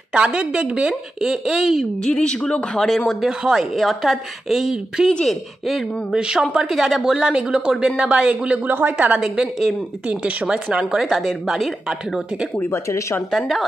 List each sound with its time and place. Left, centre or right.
0.1 s speech: centre
2.0 s speech: centre
3.1 s a woman's voice: centre
6.1 s speech: centre
8.6 s speech: right
9.2 s speech: centre
12.7 s speech: left